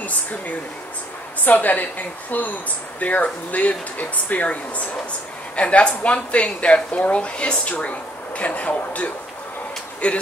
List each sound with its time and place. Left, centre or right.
0.0 s speech: left